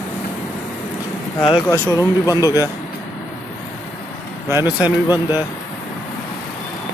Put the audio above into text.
का शोरूम भी बंद हो गया, वैन हुसैन भी बंद है।